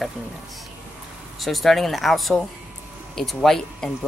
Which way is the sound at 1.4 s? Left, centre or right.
Centre.